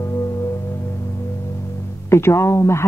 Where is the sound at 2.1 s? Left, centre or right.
Left.